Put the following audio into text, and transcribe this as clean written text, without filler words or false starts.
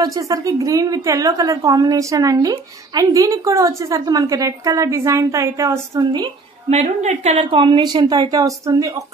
వచ్చేసరికి green with yellow colour combination అండి. And దీనికి కూడా వచ్చేసరికి మనకి red colour design తో అయితే వస్తుంది. Maroon red colour combination తో అయితే వస్తుంది.